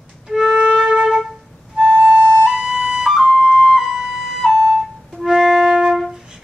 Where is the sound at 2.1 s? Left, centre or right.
Right.